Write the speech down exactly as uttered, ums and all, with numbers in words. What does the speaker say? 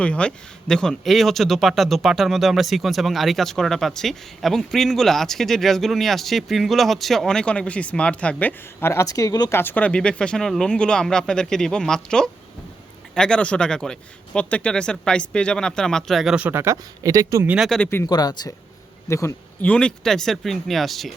হয়। দেখুন, এই হচ্ছে দোপাট্টা। দোপাট্টার মধ্যে আমরা সিকোয়েন্স এবং আরি কাজ করাটা পাচ্ছি এবং প্রিন্টগুলো, আজকে যে ড্রেসগুলো নিয়ে আসছি, প্রিন্টগুলো হচ্ছে অনেক অনেক বেশি স্মার্ট থাকবে। আর আজকে এগুলো কাজ করা বিবেক ফ্যাশনের লোনগুলো আমরা আপনাদেরকে দিব মাত্র এগারোশো টাকা করে। প্রত্যেকটা ড্রেসের প্রাইস পেয়ে যাবেন আপনারা মাত্র এগারোশো টাকা। এটা একটু মিনাকারি প্রিন্ট করা আছে, দেখুন, ইউনিক টাইপসের প্রিন্ট নিয়ে আসছি।